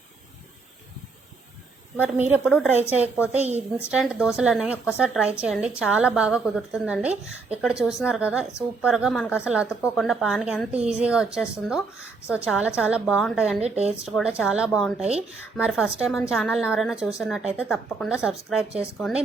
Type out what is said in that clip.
మరి మీరు ఎప్పుడూ ట్రై చేయకపోతే ఈ ఇన్స్టెంట్ దోశలు అనేవి ఒక్కసారి ట్రై చేయండి, చాలా బాగా కుదురుతుందండి. ఇక్కడ చూస్తున్నారు కదా, సూపర్గా మనకు అసలు అతుక్కోకుండా పానికి ఎంత ఈజీగా వచ్చేస్తుందో. సో చాలా చాలా బాగుంటాయండి, టేస్ట్ కూడా చాలా బాగుంటాయి. మరి ఫస్ట్ టైం మన ఛానల్ని ఎవరైనా చూస్తున్నట్టయితే తప్పకుండా సబ్స్క్రైబ్ చేసుకోండి.